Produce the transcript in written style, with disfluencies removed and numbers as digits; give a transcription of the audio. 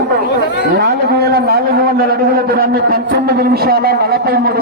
4400 అడుగుల దూరాన్ని 19 నిమిషాల 43.